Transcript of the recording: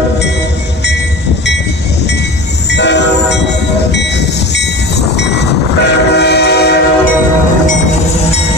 (no speech)